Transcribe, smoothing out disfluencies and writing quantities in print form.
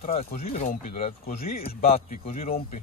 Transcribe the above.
Così rompi, Dredd, così sbatti, così rompi.